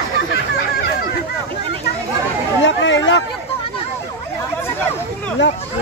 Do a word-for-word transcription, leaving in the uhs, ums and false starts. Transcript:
Ilak na, ilak. Ilak.